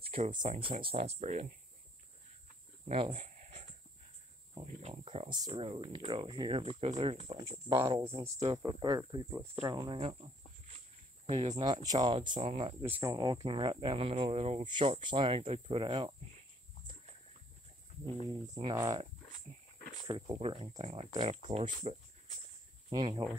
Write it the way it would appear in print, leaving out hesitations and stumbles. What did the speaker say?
It's the coolest thing since sliced bread. Now, we're gonna cross the road and get over here because there's a bunch of bottles and stuff up there people have thrown out. He is not shod, so I'm not just gonna walk him right down the middle of that old sharp slag they put out. He's not crippled or anything like that, of course, but any horse.